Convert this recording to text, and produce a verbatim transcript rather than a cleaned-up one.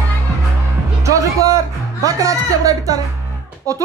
Çocuklar bakın açıkça buraya bir tane. Otur.